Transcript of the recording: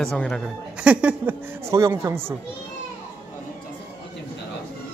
성이라 그래. 소형 평수.